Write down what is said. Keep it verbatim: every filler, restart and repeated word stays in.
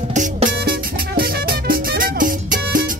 (no speech)